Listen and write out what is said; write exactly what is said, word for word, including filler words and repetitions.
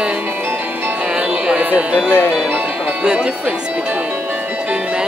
And uh, the difference between between men.